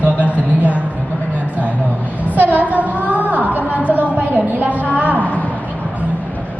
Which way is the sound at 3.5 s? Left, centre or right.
Right.